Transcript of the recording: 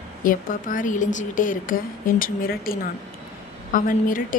எப்ப பாரு இளிஞ்சுக்கிட்டே இருக்க என்று மிரட்டினான். அவன் மிரட்டலில்.